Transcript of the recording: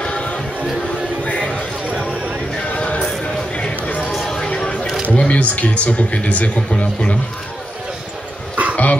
Owa music sooka okendezeeko mpola mpola.